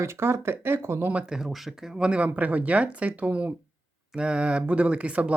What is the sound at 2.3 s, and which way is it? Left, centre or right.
A woman's voice, right.